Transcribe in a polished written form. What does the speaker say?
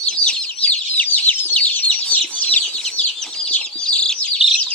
(no speech)